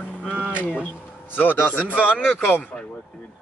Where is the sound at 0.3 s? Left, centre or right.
Right.